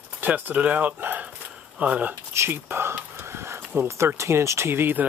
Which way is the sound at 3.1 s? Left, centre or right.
Right.